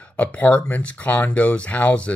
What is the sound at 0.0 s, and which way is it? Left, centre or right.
Speech, centre.